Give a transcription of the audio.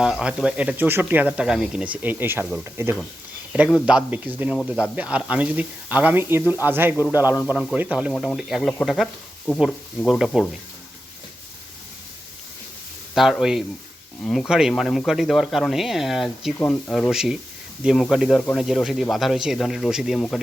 হয়তো এটা 64,000 টাকা আমি কিনেছি এই ষাঁড় গরুটা। এই দেখুন, এটা কিন্তু দাঁতবে, কিছুদিনের মধ্যে দাঁতবে। আর আমি যদি আগামী ঈদুল আজহায় গরুটা লালন পালন করি তাহলে মোটামুটি 1 লক্ষ টাকার উপর গরুটা পড়বে। তার ওই মুখারি মানে মুখাটি দেওয়ার কারণে, চিকন রশি দিয়ে মুখাটি দেওয়ার কারণে যে রশি দিয়ে বাঁধা রয়েছে এই ধরনের রশি দিয়ে মুখাটি।